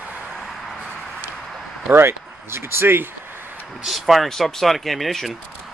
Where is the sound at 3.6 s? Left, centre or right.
Centre.